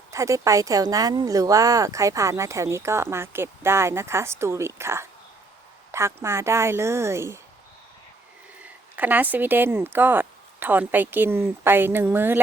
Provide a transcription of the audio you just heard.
ถ้าได้ไปแถวนั้นหรือว่าใครผ่านมาแถวนี้ก็มาเก็บได้นะคะสตูวิกค่ะ ทักมาได้เลย คณะสวีเดนก็ถอนไปกินไปหนึ่งมื้อ